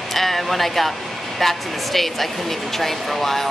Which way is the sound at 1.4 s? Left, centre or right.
Centre.